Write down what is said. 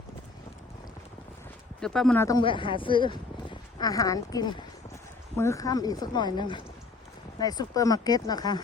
เดี๋ยวป้ามนาต้องแวะหาซื้อ อาหารกิน มื้อค่ำอีกสักหน่อยหนึ่ง ในซูเปอร์มาร์เก็ตนะคะ